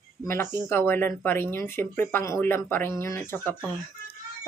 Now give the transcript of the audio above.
Malaking kawalan pa rin yun. Siyempre, pang-ulam pa rin yun at saka pang